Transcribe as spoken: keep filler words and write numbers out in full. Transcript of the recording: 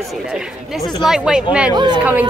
This is lightweight men's coming.